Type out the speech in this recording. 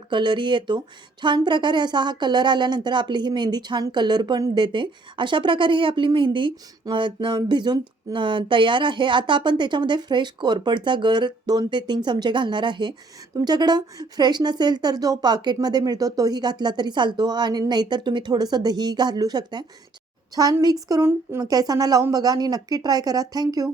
कलरही येतो. छान प्रकारे असा हा कलर आल्यानंतर आपली ही मेहंदी छान कलर पण देते. अशा प्रकारे ही आपली मेहंदी भिजून तयार आहे. आता आपण त्याच्यामध्ये फ्रेश कोरफडचा गर 2 ते 3 चमचे घालणार आहे. तुमच्याकडं फ्रेश नसेल तर जो पॉकेटमध्ये मिळतो तोही घातला तरी चालतो आणि नाहीतर तुम्ही थोडंसं दही घालू शकता. छान मिक्स करून केसांना लावून बघा आणि नक्की ट्राय करा. Thank you.